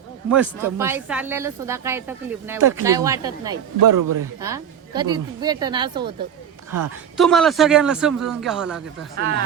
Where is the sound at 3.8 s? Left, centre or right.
Right.